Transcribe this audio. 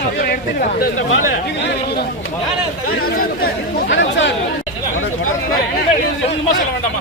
சொல்ல வேண்டாமா?